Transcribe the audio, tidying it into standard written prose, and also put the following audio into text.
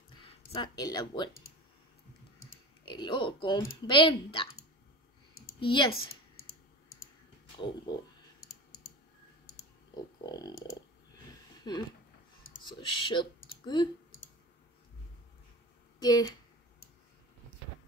Sa 11. Hello, con venda. Yes. Como. Como. So shut good.